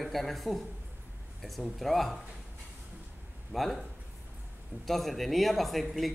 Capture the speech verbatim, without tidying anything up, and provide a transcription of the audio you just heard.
Carrefour. Es un trabajo, ¿vale? Entonces tenía para hacer clic.